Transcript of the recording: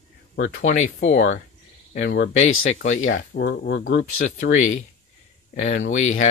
We're 24, and we're basically, yeah, we're groups of three, and we